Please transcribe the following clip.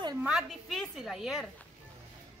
El más difícil ayer.